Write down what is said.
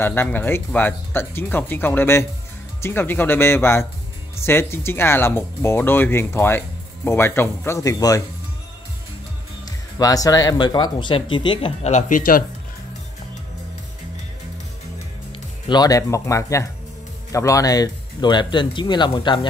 Là 5000X và 9090DB. 9090DB và CS99A là một bộ đôi huyền thoại, bộ bài trùng rất là tuyệt vời. Và sau đây em mời các bác cùng xem chi tiết nha. Đây là phía trên. Loa đẹp mộc mạc nha. Cặp loa này độ đẹp trên 95% nha.